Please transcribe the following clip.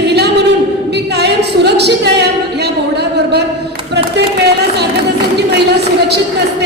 महिला म्हणून मी कायम सुरक्षित आहे या बोर्डाबरोबर. प्रत्येक वेळेला सांगत असेल की महिला सुरक्षित नसते.